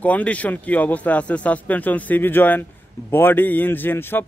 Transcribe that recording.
Condition কি অবস্থায় আছে, suspension, CV joint, body, engine সব।